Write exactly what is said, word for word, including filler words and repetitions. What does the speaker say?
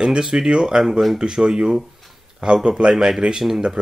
In this video, I'm going to show you how to apply migration in the